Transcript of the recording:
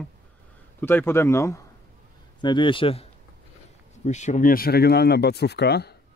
Tutaj pode mną znajduje się, spójrzcie, również regionalna bacówka.